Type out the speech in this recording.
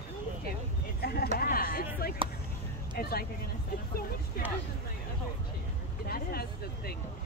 It's like you're gonna set up so much bigger than my other chair. It just has the thing.